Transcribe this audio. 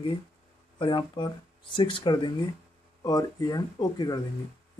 और यहाँ पर 6 कर देंगे और ये हम ओके कर देंगे।